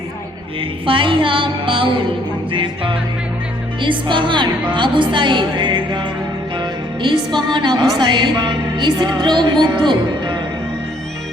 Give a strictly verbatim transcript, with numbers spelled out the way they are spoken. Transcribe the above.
Faiha Baul, Isfahan Abu Saeed, Isfahan Abu Saeed, Isidro Mugdho.